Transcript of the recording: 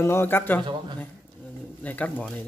Nó cắt cho. Này, cắt bỏ này.